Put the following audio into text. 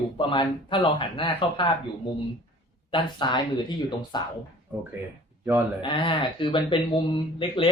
ประมาณถ้าเราหันหน้าเข้าภาพอยู่มุม ด้านซ้ายมือที่อยู่ตรงเสา โอเค ยอดเลย คือมันเป็นมุมเล็ก